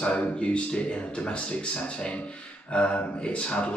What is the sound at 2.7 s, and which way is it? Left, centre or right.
Speech, left.